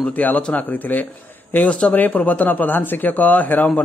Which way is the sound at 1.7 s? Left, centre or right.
Left.